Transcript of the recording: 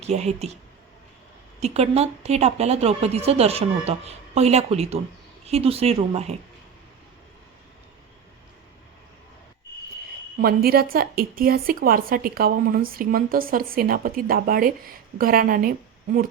आहे ती. तिकडनं थेट आपल्याला द्रौपदीचं दर्शन होतं पहिल्या खोलीतून. ही दुसरी रूम आहे. मंदिराचा ऐतिहासिक वारसा टिकावा म्हणून श्रीमंत सरसेनापती दाभाडे घराण्याने.